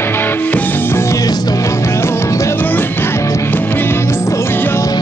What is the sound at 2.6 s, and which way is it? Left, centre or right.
Music, left.